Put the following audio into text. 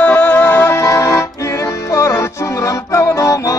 Ирӗк парӑр чунран тав тума.